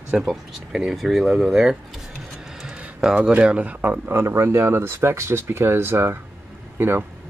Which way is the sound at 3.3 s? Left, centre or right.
Right.